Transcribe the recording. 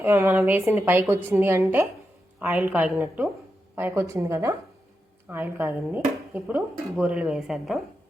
మనం వేసింది పైకి వచ్చింది అంటే ఆయిల్ కాగినట్టు. పైకి వచ్చింది కదా, ఆయిల్ కాగింది. ఇప్పుడు బూరెలు వేసేద్దాం.